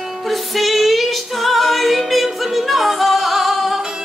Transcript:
Persiste em me envenenar.